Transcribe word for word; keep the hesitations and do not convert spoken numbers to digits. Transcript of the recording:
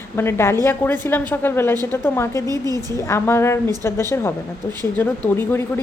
মানে ডালিয়া করেছিলাম সকালবেলা, সেটা তো মাকে দিয়ে দিয়েছি, আমার আর মিস্টার দাসের হবে না, তো সেই জন্য তড়িঘড়ি করে।